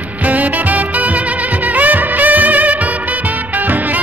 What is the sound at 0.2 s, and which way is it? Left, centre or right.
Music, right.